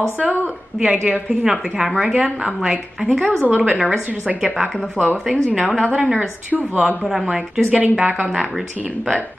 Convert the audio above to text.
Also, the idea of picking up the camera again, I'm like, I think I was a little bit nervous to just like get back in the flow of things, you know? Not that I'm nervous to vlog, but I'm like just getting back on that routine. But